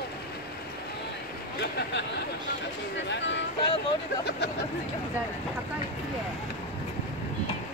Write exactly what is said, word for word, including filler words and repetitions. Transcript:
나 머리 너무. 가까이 피해.